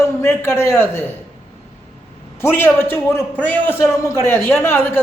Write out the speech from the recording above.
கிடையாது. புரிய வச்சு ஒரு பிரயோசனமும் கிடையாது. ஏன்னா அதுக்கு.